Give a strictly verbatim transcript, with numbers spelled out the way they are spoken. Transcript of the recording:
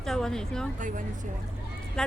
Taiwanese, no? Taiwanese, yeah.